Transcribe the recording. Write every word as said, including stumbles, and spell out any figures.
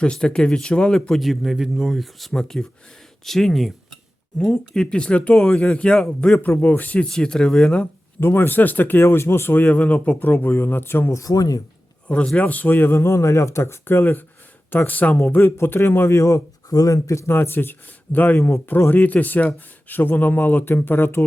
Щось таке відчували подібне від нових смаків чи ні? Ну, і після того, як я випробував всі ці три вина, думаю, все ж таки я візьму своє вино, попробую на цьому фоні. Розляв своє вино, наляв так в келих, так само потримав його хвилин п'ятнадцять, дав йому прогрітися, щоб воно мало температуру.